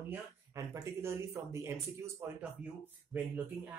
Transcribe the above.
And particularly from the MCQs point of view, when looking at